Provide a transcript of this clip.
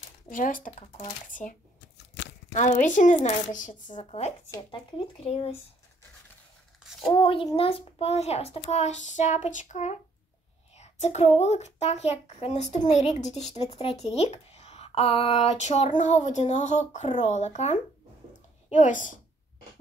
Вже ось така колекція. Але ви ще не знаєте, що це за колекція. Так і відкрилась. О, і в нас попалася ось така шапочка. Це кролик, так як наступний рік, 2023 рік, чорного водяного кролика. І ось.